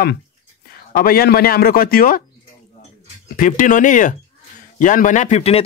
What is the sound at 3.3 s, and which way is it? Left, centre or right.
Speech, left.